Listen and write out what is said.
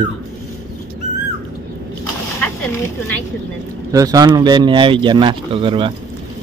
ખાશે મીઠું નાખ્યું જ નથી. તો સોનું બેન આવી ગયા નાસ્તો કરવા.